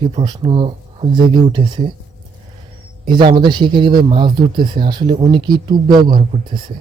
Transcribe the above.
প্রশ্ন জেগে উঠেছে, এই যে আমাদের শিকারী ভাই মাছ ধরতেছে, আসলে উনি কি টুপ ব্যবহার করতেছে?